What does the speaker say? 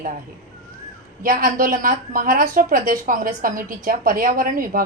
आहे. या आंदोलनात महाराष्ट्र प्रदेश काँग्रेस कमिटीच्या पर्यावरण विभाग.